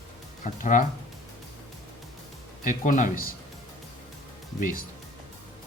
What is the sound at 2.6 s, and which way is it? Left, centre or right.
Speech, left.